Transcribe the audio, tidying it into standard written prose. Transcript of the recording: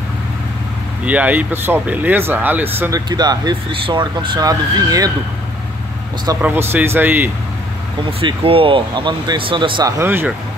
E aí, pessoal, beleza? Alessandro aqui da Refrisom Ar-Condicionado Vinhedo. Vou mostrar pra vocês aí como ficou a manutenção dessa Ranger.